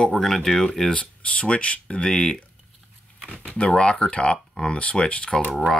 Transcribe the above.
What we're going to do is switch the rocker top on the switch. It's called a